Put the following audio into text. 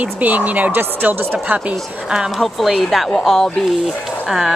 Being, you know, just still just a puppy, hopefully that will all be